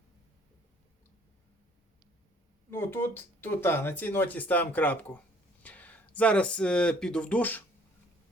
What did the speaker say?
Ну, тут, на цій ноті ставимо крапку. Зараз піду в душ.